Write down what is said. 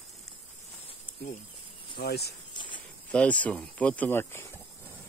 Tyson. Tyson, potomak.